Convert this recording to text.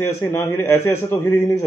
ऐसे ना हिले, ऐसे ऐसे तो हिल ही नहीं।